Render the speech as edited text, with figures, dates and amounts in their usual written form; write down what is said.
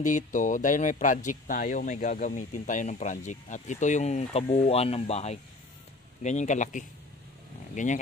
Dito dahil may project tayo, may gagamitin tayo ng project. At ito yung kabuuan ng bahay. Ganyan kalaki. Ganyan.